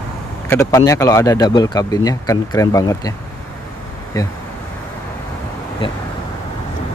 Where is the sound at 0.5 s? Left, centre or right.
Centre.